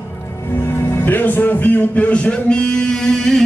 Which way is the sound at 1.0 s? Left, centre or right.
Left.